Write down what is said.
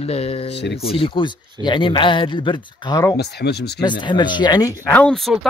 ال silicose، يعني مع هذا البرد قهرو. ما استحملش مسكين. ما استحملش، يعني عاون السلطة.